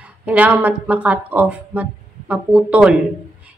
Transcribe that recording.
Kailangan ma-cut off, maputol.